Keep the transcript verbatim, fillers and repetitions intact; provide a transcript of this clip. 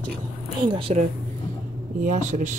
Dang, I shoulda, yeah, I shoulda.